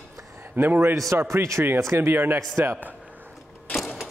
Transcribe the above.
And then we're ready to start pre-treating. That's gonna be our next step.